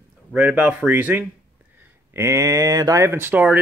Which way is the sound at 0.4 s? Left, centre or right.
Centre.